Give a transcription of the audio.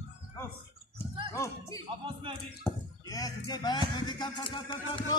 Go. Go. Avance Mehdi. Yes, okay, back, Mehdi, come, come, come, come, come.